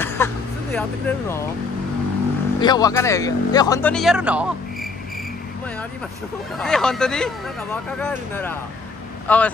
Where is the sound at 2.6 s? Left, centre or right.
Centre.